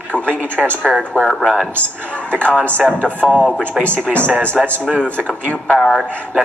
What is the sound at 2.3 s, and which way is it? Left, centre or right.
Speech, left.